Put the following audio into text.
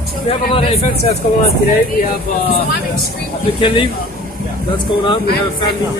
We have a lot of events that's going on today. We have McKinley that's going on. We have a family.